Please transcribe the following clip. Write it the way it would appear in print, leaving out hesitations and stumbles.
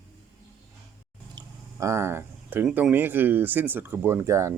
ถึงตรงนี้คือสิ้นสุดกระบวนการ